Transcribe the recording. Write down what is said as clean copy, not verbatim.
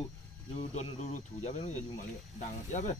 有多路路土，要不然也就忙当，要不。